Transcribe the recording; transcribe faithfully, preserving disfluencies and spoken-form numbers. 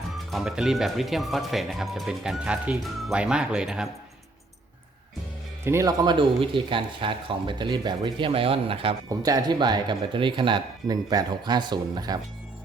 ของแบตเตอรี่แบบลิเธียมฟอสเฟตนะครับจะเป็นการชาร์จที่ไวมากเลยนะครับ ทีนี้เราก็มาดูวิธีการชาร์จของแบตเตอรี่แบบลิเธียมไอออนนะครับ ผมจะอธิบายกับแบตเตอรี่ขนาด หนึ่งแปดหกห้าศูนย์ นะครับ